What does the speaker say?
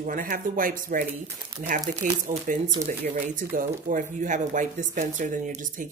You want to have the wipes ready and have the case open so that you're ready to go. Or if you have a wipe dispenser, then you're just taking